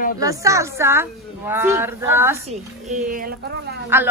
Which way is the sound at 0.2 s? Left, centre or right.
Centre.